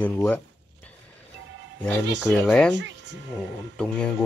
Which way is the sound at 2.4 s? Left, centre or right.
Centre.